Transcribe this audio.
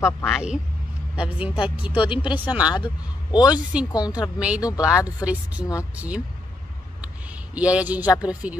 Papai. Davizinho tá aqui todo impressionado. Hoje se encontra meio nublado, fresquinho aqui. E aí a gente já preferiu